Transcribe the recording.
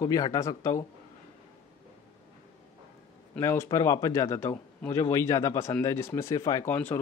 को भी हटा सकता हूँ। मैं उस पर वापस जा जाता हूँ, मुझे वही ज़्यादा पसंद है जिसमें सिर्फ आइकॉन्स और।